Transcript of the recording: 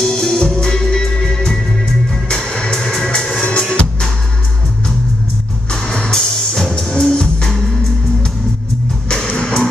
(no speech)